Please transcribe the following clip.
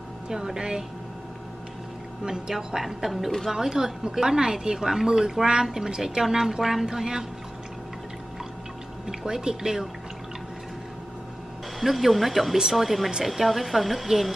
Cho vào đây. Mình cho khoảng tầm nửa gói thôi. Một cái gói này thì khoảng 10 gram thì mình sẽ cho 5 gram thôi ha. Mình quấy thiệt đều. Nước dùng nó chuẩn bị sôi thì mình sẽ cho cái phần nước dền.